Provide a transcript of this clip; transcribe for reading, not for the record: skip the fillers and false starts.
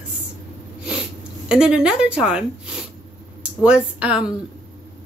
And then another time was